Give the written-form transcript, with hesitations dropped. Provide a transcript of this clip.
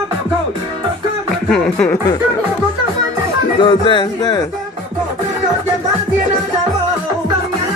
Go dance, dance.